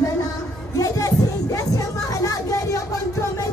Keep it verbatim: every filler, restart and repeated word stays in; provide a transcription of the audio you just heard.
የደሴ ደሴ መሀል ሀገር የቆንጆ።